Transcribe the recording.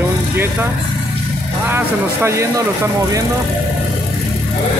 Un Jetta. Ah, se nos está yendo, lo están moviendo.